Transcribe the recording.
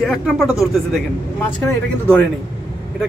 এক নাম্বারটা ধরতেছে, দেখেন মাঝখানে এটা কিন্তু ধরে নেই, এটা।